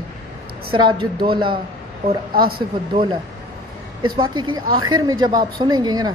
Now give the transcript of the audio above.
सिराजुद्दौला और आसिफुद्दौला। इस वाक़े की आखिर में जब आप सुनेंगे ना।